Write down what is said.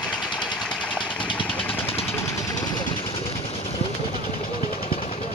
(no speech)